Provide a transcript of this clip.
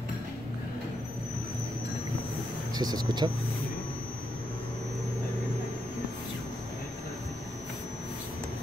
¿Sí se escucha?